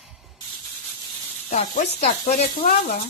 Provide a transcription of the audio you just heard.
Так, ось так переклала.